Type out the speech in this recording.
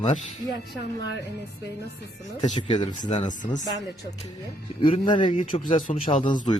İyi akşamlar Enes Bey, nasılsınız? Teşekkür ederim. Sizler nasılsınız? Ben de çok iyiyim. Ürünlerle ilgili çok güzel sonuç aldığınızı duydum.